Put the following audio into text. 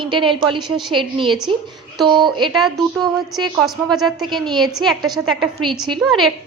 তিনটে nail পলিশের shade নিয়েছি। তো এটা দুটো হচ্ছে কসমো বাজার থেকে নিয়েছি, একটার সাথে একটা ফ্রি ছিল, আর